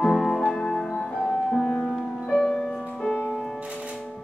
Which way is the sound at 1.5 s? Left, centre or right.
Centre.